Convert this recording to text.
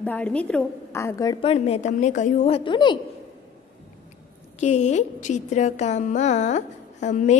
બાળમિત્રો, આગળ પણ મેં તમને કહ્યું હતું ને કે ચિત્રકામમાં હંમેશા.